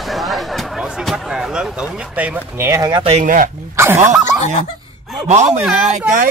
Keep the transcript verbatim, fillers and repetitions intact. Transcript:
Bộ xí quách nè, lớn tuổi nhất team á, nhẹ hơn Á Tiên nữa. Bốn mươi hai ký.